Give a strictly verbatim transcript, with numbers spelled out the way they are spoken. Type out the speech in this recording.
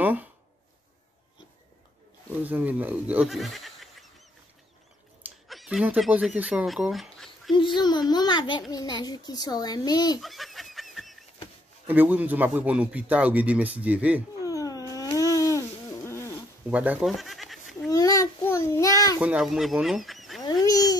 Non? Oh, zanmi, ok. Ki jan te poze kesyon ankò? M di manman m avèk menaj ou ki sa w renmen. Ebyen wi, m di w m ap reponn ou pita oubyen demen si Dye ve. Ou pa dakò? Non, kounya. Kounya pou m reponn ou? Wi.